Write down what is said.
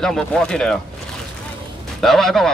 咱无半紧的啦。来，我来讲啊。